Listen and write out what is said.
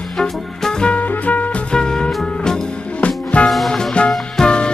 (no speech)